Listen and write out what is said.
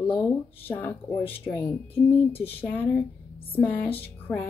Blow, shock, or strain can mean to shatter, smash, crack,